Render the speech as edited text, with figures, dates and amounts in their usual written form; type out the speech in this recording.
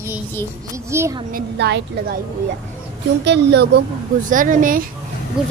ये हमने लाइट लगाई हुई है क्योंकि लोगों को गुजरने।